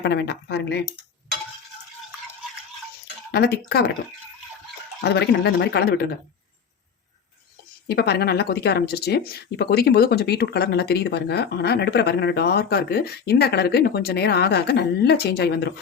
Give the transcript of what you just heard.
பண்ண வேண்டாம். பாருங்களேன், நல்லா திக்காக வரட்டும். அது வரைக்கும் நல்லா இந்த மாதிரி கலந்து விட்டுருங்க. இப்போ பாருங்க, நல்லா கொதிக்க ஆரம்பிச்சிருச்சு. இப்போ கொதிக்கும் போது கொஞ்சம் பீட்ரூட் கலர் நல்லா தெரியுது பாருங்க. ஆனால் நடுப்புற பாருங்க, நல்லா டார்க்காக இருக்குது. இந்த கலருக்கு இன்னும் கொஞ்சம் நேரம் ஆக ஆக நல்லா சேஞ்ச் ஆகி வந்துடும்.